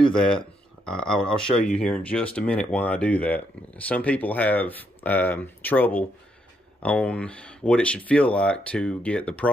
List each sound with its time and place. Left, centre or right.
0.8 s speech: centre